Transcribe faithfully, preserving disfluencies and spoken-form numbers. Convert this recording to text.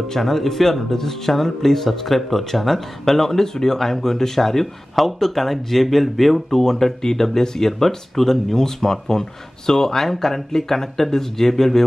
Channel. If you are new to this channel, please subscribe to our channel. Well, now in this video I am going to share you how to connect J B L Wave two hundred T W S earbuds to the new smartphone. So I am currently connected this J B L Wave